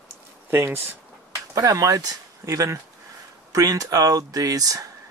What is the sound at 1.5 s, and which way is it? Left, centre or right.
Speech, right.